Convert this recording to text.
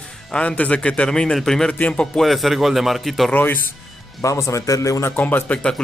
Antes de que termine el primer tiempo puede ser gol de Marquito Reus. Vamos a meterle una comba espectacular.